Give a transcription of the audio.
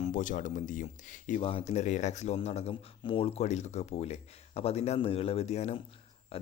ചാടുമ്പോൾ എന്ത് ചെയ്യും, ഈ വാഹനത്തിന്റെ റിയർ ആക്സിൽ ഒന്നടങ്കം മുകൾക്കും അടിയിലേക്കൊക്കെ പോകില്ലേ. അപ്പോൾ അതിന്റെ ആ നീളവ്യതിയാനം.